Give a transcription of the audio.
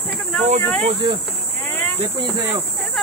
포즈, 포즈. 몇 분이세요?